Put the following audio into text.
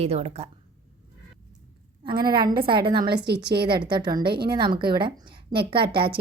ചെയ്ത് കൊടുക്കാം. അങ്ങനെ രണ്ട് സൈഡും നമ്മൾ സ്റ്റിച്ച് ചെയ്തെടുത്തിട്ടുണ്ട്. ഇനി നമുക്കിവിടെ നെക്ക് അറ്റാച്ച്.